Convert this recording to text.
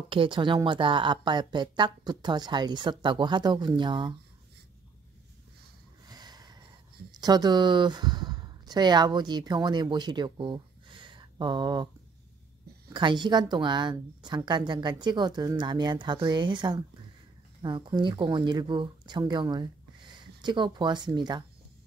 이렇게 저녁마다 아빠 옆에 딱 붙어 잘 있었다고 하더군요. 저도 저희 아버지 병원에 모시려고 간 시간 동안 잠깐 잠깐 찍어둔 남해안 다도해 해상 국립공원 일부 전경을 찍어 보았습니다.